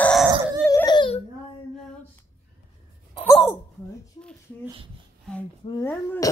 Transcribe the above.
Oh!